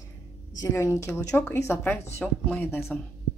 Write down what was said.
Зелененький лучок и заправить все майонезом.